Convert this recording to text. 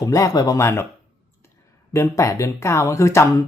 ผมแลกไปประมาณแบบ เดือน8เดือน9มันคือจำ